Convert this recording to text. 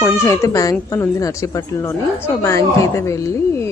కొంచెం అయితే బ్యాంక్ పని ఉంది నర్సీపట్నంలోని. సో బ్యాంక్ అయితే వెళ్ళి